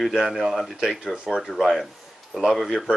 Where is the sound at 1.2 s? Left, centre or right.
Centre.